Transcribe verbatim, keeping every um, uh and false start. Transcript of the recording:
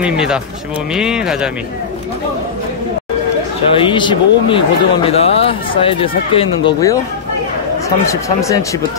입니다. 십오 미 가자미. 자, 이십오 미 고등어입니다. 사이즈 섞여 있는 거고요. 삼십삼 센티미터부터.